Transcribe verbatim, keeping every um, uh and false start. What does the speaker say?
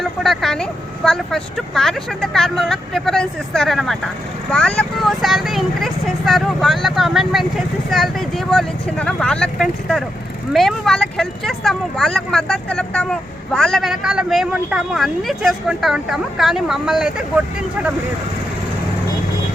కూడా కానీ వాళ్ళు ఫస్ట్ పారిశుద్ధ కార్మికులకు ప్రిఫరెన్స్ ఇస్తారనమాట. వాళ్ళకు శాలరీ ఇంక్రీజ్ చేస్తారు, వాళ్ళకు అమెండ్మెంట్ చేసి శాలరీ జీవోలు ఇచ్చిందని వాళ్ళకు పెంచుతారు. మేము వాళ్ళకి హెల్ప్ చేస్తాము, వాళ్ళకు మద్దతు తెలుపుతాము, వాళ్ళ వెనకాల మేము ఉంటాము, అన్నీ చేసుకుంటూ ఉంటాము. కానీ మమ్మల్ని అయితే గుర్తించడం లేదు.